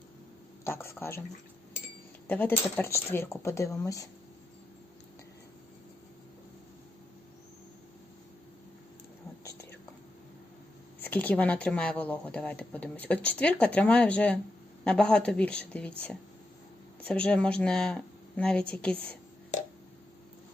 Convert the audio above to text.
Так скажемо. Давайте тепер четвірку подивимось. От четвірка. Скільки вона тримає вологу, давайте подивимось. От четвірка тримає вже набагато більше, дивіться. Це вже можна навіть якісь.